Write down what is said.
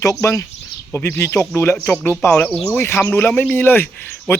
จกเบิ้งโอ้พี่ๆจกดูแล้วจกดูเป่าแล้วอุ้ยคำดูแล้วไม่มีเลยโอ้